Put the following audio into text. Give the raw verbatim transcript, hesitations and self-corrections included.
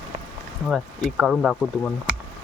बघा, एक काढून दाखवतो तुम्हाला.